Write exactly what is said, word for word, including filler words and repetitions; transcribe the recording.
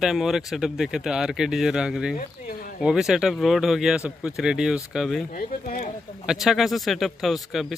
Time और एक setup देखे थे आर के डी जे रांगरिंग, वो भी सेटअप रोड हो गया, सब कुछ रेडी है उसका भी। अच्छा खासा सेटअप था उसका भी।